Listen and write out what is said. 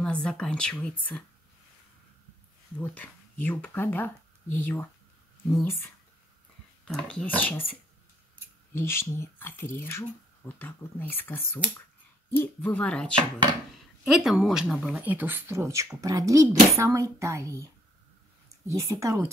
У нас заканчивается вот юбка, да, ее низ. Так, я сейчас лишнее отрежу, вот так вот наискосок, и выворачиваю. Это можно было, эту строчку, продлить до самой талии. Если коротенькая.